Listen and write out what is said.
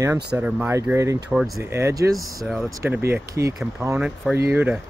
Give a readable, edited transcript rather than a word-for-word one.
Nymphs that are migrating towards the edges. So that's going to be a key component for you to